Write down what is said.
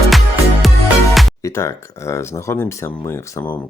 І так, знаходимося ми в самому